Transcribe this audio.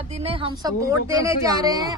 दिन है, हम सब वोट देने जा रहे हैं।